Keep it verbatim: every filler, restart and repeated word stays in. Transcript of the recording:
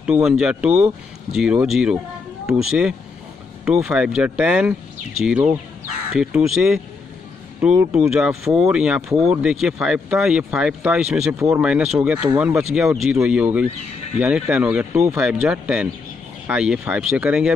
To one जा to, zero zero, to से to five जा टेन, जीरो, फिर टू से टू टू जा फोर, यहाँ फोर देखिए फाइव था, ये फाइव था, इसमें से फोर माइनस हो गया तो वन बच गया और जीरो ये हो गई, यानी टेन हो गया। टू फाइव जा टेन। आइए फाइव से करेंगे।